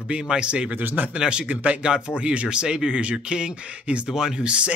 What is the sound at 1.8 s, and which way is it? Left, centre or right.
Speech, right.